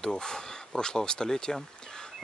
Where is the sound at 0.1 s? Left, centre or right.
Left.